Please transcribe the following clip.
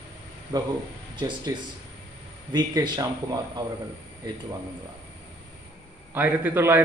ബഹു justice VK Shyamkumar അവർ ഏറ്റുവാങ്ങുന്നതാണ്. 1900.